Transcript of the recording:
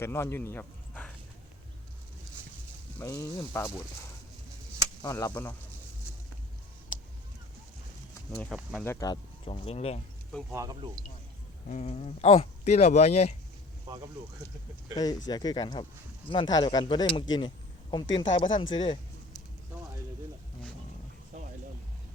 ก็นอนอยู่นี่ครับ ไม่เงินปลาบุด นอนหลับบ่เนาะ นี่ครับบรรยากาศช่วงแรง เพิ่งพอกับลูก ๆเอ้าตีแล้วบ่ไง พอกับลูก เฮ้ยเสียคือกันครับ นอนท่าเดียวกันบ่ได้เมื่อกี้นี่ผมตื่นท่าบ่ทันซื้อเด้ เศร้าไอเลยด้วยล่ะ เศร้าไอแล้ว